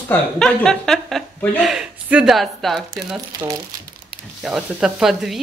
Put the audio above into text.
Упадет. Упадет? Сюда ставьте на стол. Я вот это подвину.